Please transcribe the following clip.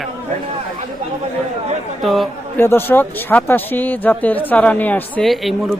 তো প্রিয় দর্শক, 87 জাতের চারা নিয়ে আসছে এই মুরব্বী।